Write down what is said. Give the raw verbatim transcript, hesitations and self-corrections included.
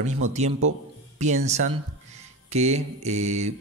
Al mismo tiempo piensan que eh,